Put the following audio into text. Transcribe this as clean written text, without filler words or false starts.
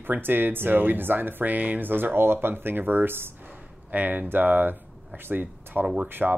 Printed, so we designed the frames. Those are all up on Thingiverse, and actually taught a workshop.